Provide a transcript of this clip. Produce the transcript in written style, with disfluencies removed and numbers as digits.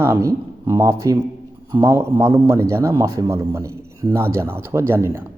আমি, মাফি মালুম মানে জানা, মাফি মালুম মানে না জানা অথবা জানি না।